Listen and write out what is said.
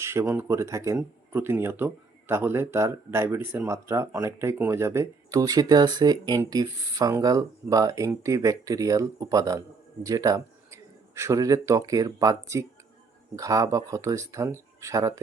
সেবন করে থাকেন প্রতিনিয়ত, তাহলে তার ডায়াবেটিসের মাত্রা অনেকটাই কমে যাবে। তুলসীতে আছে অ্যান্টিফাঙ্গাল বা অ্যান্টিব্যাকটেরিয়াল উপাদান, যেটা শরীরের ত্বকের বাহ্যিক ঘা বা ক্ষতস্থান সারাতে।